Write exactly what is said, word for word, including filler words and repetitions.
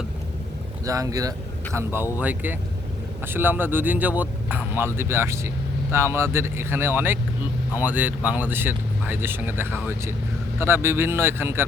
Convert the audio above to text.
জাহাঙ্গীর খান বাবু ভাইকে। আসলে আমরা দুদিন যাবৎ মালদ্বীপে আসছি, তা আমাদের এখানে অনেক আমাদের বাংলাদেশের ভাইদের সঙ্গে দেখা হয়েছে। তারা বিভিন্ন এখানকার।